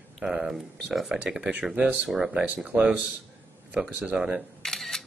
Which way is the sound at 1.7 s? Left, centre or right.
Right.